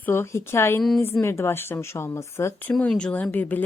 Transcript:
Hikayenin İzmir'de başlamış olması, tüm oyuncuların birbirleriyle